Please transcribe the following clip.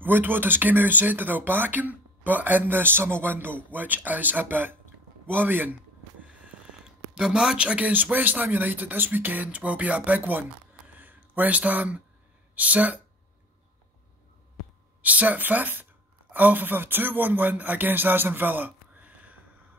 Woodward has came out and said that they'll back him, but in the summer window, which is a bit worrying. The match against West Ham United this weekend will be a big one. West Ham sit fifth off of a 2-1 win against Aston Villa.